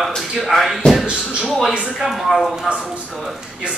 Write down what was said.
А живого языка мало у нас, русского языка.